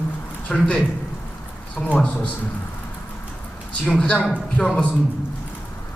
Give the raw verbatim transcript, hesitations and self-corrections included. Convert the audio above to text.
절대 성공할 수 없습니다. 지금 가장 필요한 것은.